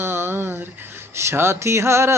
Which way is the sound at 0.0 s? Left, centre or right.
Right.